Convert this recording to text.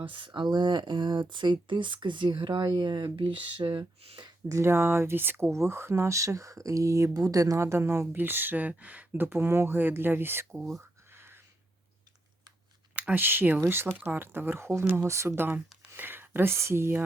Але цей тиск зіграє більше для військових наших і буде надано більше допомоги для військових. А ще вийшла карта Верховного суда. Росія.